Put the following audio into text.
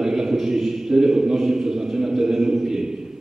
Paragrafu 34 odnośnie przeznaczenia terenu U5.